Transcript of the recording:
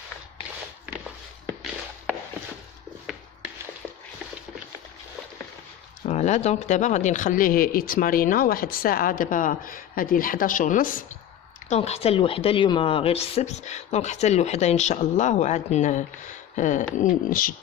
Voilà، donc دابا غادي نخليه يتمارينا واحد الساعة. دابا هذه 11:30، donc حتى الوحدة، اليوم غير السبت، donc حتى الوحدة ان شاء الله وعاد نشد.